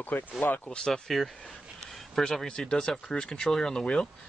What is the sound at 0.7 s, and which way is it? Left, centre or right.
Speech, centre.